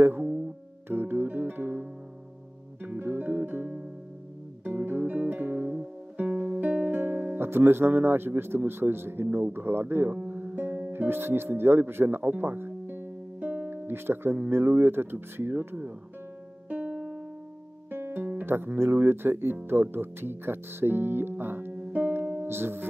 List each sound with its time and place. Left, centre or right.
0.0 s music: right
7.3 s a man's voice: right
10.1 s music: right
13.4 s speech: right
16.6 s music: right
17.9 s speech: right
22.2 s music: centre
22.5 s a man's voice: right